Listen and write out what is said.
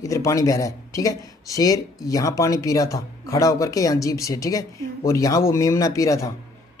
इधर पानी बह रहा है, ठीक है। शेर यहाँ पानी पी रहा था खड़ा होकर के, यहाँ जीप से, ठीक है, और यहाँ वो मेमना पी रहा था।